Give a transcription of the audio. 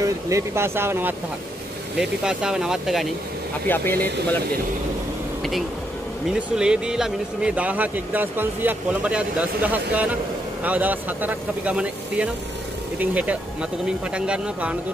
ලේ පිපාසාව නවත්තහක්. ලේ පිපාසාව නවත්ත ගනි. අපි අපේ ලේත් උඹලට දෙනවා. ඉතින් මිනිස්සු ලේ දීලා මිනිස්සු මේ 1000ක් 1500ක් කොළඹට යද්දි දසදහස් ගාණක් තව දවස් 4ක් අපි ගමන තියෙනවා. ඉතින් හෙට මතුගමින් පටන් ගන්නවා පානදුර.